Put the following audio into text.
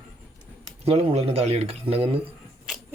നിങ്ങൾ മുളന്റെ താളി എടുക്കലുണ്ട് അങ്ങനെ?